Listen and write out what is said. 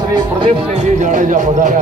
શ્રી પ્રદીપસિંહજી જાડેજા પધાર્યા.